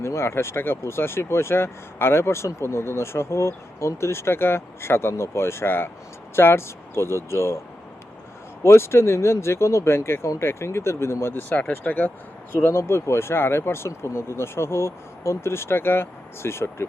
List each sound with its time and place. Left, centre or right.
0.0 s speech: left
8.6 s speech: left
12.5 s speech: left